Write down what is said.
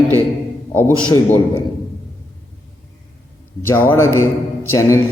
অবশ্যই বলবেন। যাওয়ার আগে চ্যানেল।